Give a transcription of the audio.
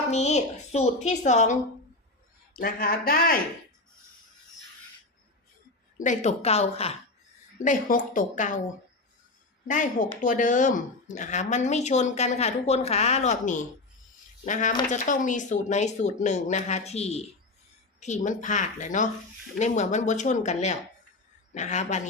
นี้สูตรที่สอง นะคะ ได้ ตัวเก่าค่ะ ได้หกตัวเก่า ได้หกตัวเดิมนะคะ มันไม่ชนกันค่ะทุกคนคะรอบนี้ นะคะ มันจะต้องมีสูตรไหนสูตรหนึ่งนะคะ ที่มันพลาดแหละเนาะในเมื่อมันบ่ชนกันแล้ว นะคะบัดนี้